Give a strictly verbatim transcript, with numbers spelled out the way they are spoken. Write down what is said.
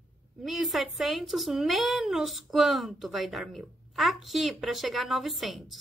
mil e setecentos menos quanto vai dar mil? Aqui, pra chegar a novecentos.